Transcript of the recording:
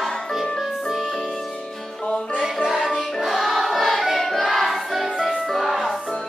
Omleta din ouă de pasă se scoasă.